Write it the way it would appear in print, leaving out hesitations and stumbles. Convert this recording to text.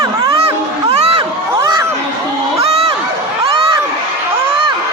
มอุ้มอุ้มอุ้มอุ้มอุ้ม